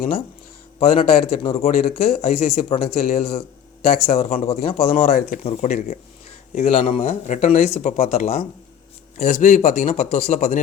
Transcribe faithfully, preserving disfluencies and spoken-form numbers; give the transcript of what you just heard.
பதினெட்டாயிரத்தி எட்நூறு கோடி இருக்குது. I C I C I Prudential tax saver fund பார்த்தீங்கன்னா பதினோராயிரத்தி எட்நூறு கோடி இருக்குது. இதில் நம்ம ரிட்டர்ன் வைஸ் இப்போ பார்த்துடலாம். எஸ்பிஐ பார்த்தீங்கன்னா பத்து வருஷத்தில் பதினேழு.